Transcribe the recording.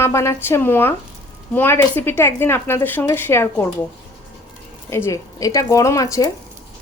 মা বানাচ্ছে মোয়া। মোয়া রেসিপিটা একদিন আপনাদের সঙ্গে শেয়ার করব। এই যে এটা গরম আছে।